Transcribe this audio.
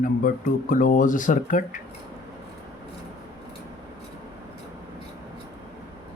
Number 2, close circuit.